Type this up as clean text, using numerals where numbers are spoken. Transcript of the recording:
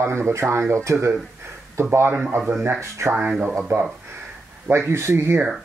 Bottom of the triangle to the bottom of the next triangle above. Like you see here,